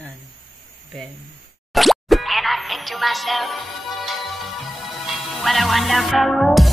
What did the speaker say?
Bem. And I think to myself, what a wonderful world.